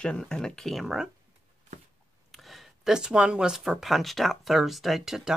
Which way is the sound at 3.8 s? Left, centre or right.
Centre.